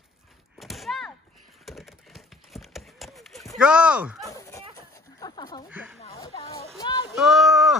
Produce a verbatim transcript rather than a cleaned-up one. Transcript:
Go. Không chụp nổi đâu. Oh.